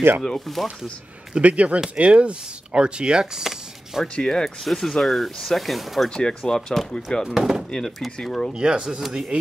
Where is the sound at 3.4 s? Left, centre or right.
Centre.